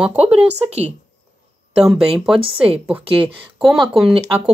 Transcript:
Uma cobrança aqui. Também pode ser, porque como a